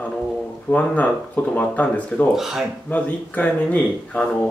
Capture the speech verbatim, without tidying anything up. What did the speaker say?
あの不安なこともあったんですけど、はい、まずいっかいめにあの。